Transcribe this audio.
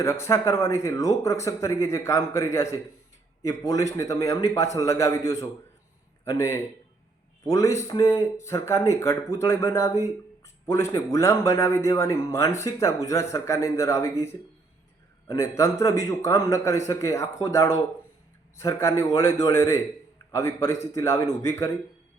રક્ષા કરવાની છે, લોકરક્ષક તરીકે જે કામ કરી રહ્યા છે એ પોલીસને તમે એમની પાછળ લગાવી દો છો અને પોલીસને સરકારની કઠપૂતળી બનાવી, પોલીસને ગુલામ બનાવી દેવાની માનસિકતા ગુજરાત સરકારની અંદર આવી ગઈ છે. અને તંત્ર બીજું કામ ન કરી શકે, આખો દાડો સરકારની ઓળે દોળે રે, આવી પરિસ્થિતિ લાવીને ઊભી કરી.